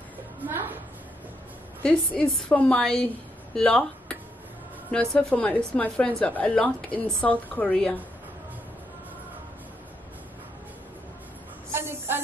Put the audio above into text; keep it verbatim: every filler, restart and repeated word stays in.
Ma? This is for my lock. No, it's not for my, it's my friend's lock. A lock in South Korea.